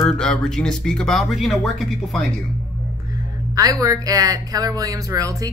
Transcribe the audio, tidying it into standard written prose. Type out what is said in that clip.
Regina speak about. Regina, where can people find you? I work at Keller Williams Realty,